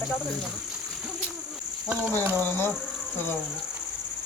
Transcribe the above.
അത്.